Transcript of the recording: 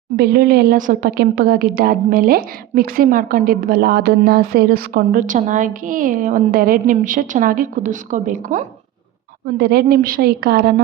ಬೆಳ್ಳುಳ್ಳಿ ಎಲ್ಲ ಸ್ವಲ್ಪ ಕೆಂಪಗಾಗಿದ್ದಾದಮೇಲೆ ಮಿಕ್ಸಿ ಮಾಡ್ಕೊಂಡಿದ್ವಲ್ಲ, ಅದನ್ನು ಸೇರಿಸ್ಕೊಂಡು ಚೆನ್ನಾಗಿ ಒಂದೆರಡು ನಿಮಿಷ ಚೆನ್ನಾಗಿ ಕುದಿಸ್ಕೋಬೇಕು. ಒಂದೆರಡು ನಿಮಿಷ ಈ ಖಾರನ.